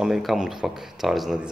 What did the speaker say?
Amerikan mutfak tarzında.